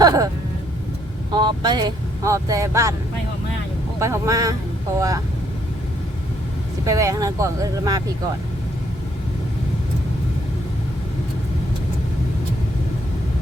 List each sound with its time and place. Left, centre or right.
0.0 s speech: centre
1.3 s speech: centre
4.0 s speech: centre
6.8 s speech: centre